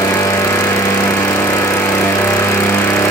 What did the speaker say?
(no speech)